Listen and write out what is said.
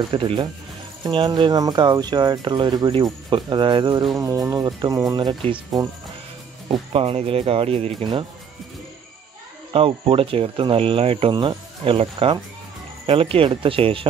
ചേർത്തിട്ടില്ല. ഞാൻ നമുക്ക് ആവശ്യമായിട്ടുള്ള ഒരു പിടി ഉപ്പ്, അതായത് ഒരു 3 തൊട്ട് 3.5 ടീസ്പൂൺ ഉപ്പാണ് ഇതിലേക്ക് ആഡ് ചെയ്തിരിക്കുന്നത്. ആ ഉപ്പൂടെ ചേർത്ത് നല്ലതായിട്ടൊന്ന് ഇളക്കാം. ഇളക്കിയെടുത്ത ശേഷം.